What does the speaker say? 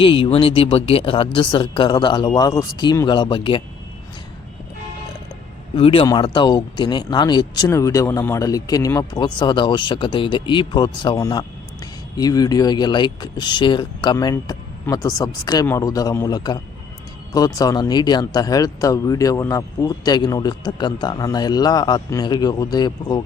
ಯುವನಿಧಿ ಬಗ್ಗೆ, ರಾಜ್ಯ ಸರ್ಕಾರದ ಹಲವಾರು ಸ್ಕೀಮ್ಗಳ ಬಗ್ಗೆ ವಿಡಿಯೋ ಮಾಡ್ತಾ ಹೋಗ್ತೀನಿ. ನಾನು ಹೆಚ್ಚಿನ ವಿಡಿಯೋವನ್ನು ಮಾಡಲಿಕ್ಕೆ ನಿಮ್ಮ ಪ್ರೋತ್ಸಾಹದ ಅವಶ್ಯಕತೆ ಇದೆ. ಈ ಪ್ರೋತ್ಸಾಹವನ್ನು ಈ ವಿಡಿಯೋಗೆ like, share, comment ಮತ್ತು ಸಬ್ಸ್ಕ್ರೈಬ್ ಮಾಡುವುದರ ಮೂಲಕ ಪ್ರೋತ್ಸಾಹವನ್ನು ನೀಡಿ ಅಂತ ಹೇಳ್ತಾ, ವಿಡಿಯೋವನ್ನು ಪೂರ್ತಿಯಾಗಿ ನೋಡಿರ್ತಕ್ಕಂಥ ನನ್ನ ಎಲ್ಲ ಆತ್ಮೀಯರಿಗೆ ಹೃದಯಪೂರ್ವಕ.